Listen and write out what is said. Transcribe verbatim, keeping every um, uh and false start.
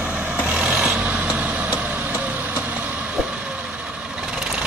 (no speech)